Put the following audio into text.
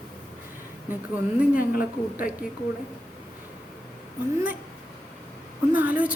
നിങ്ങൾക്ക് ഒന്നും ഞങ്ങളെ കൂട്ടാക്കി കൂടെ? ഒന്ന് ആലോചിച്ച്.